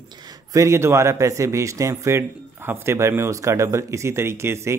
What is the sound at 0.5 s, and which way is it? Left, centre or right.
Speech, right.